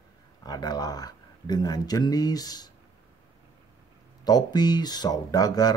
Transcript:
adalah dengan jenis topi saudagar